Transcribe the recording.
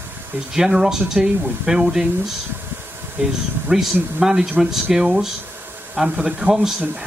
His generosity with buildings, his recent management skills, and for the constant